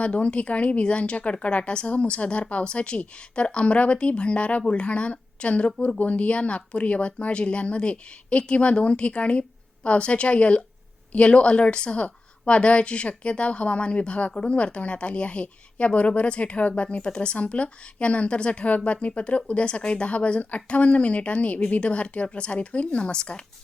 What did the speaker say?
दोन ठिकाणी विजांच्या कडकडाटासह मुसळधार पावसाची, तर अमरावती, भंडारा, बुलढाणा, चंद्रपूर, गोंदिया, नागपूर, यवतमाळ जिल्ह्यांमध्ये एक किंवा दोन ठिकाणी पावसाच्या येलो अलर्टसह वादळाची शक्यता हवामान विभागाकडून वर्तवण्यात आली आहे. याबरोबरच हे ठळक बातमीपत्र संपलं. यानंतरचं ठळक बातमीपत्र उद्या सकाळी 10 वाजून 58 मिनिटांनी विविध भारतीवर प्रसारित होईल. नमस्कार.